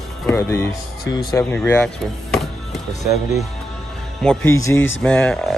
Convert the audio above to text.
What are these? 270 Reacts for 70. More PGs, man.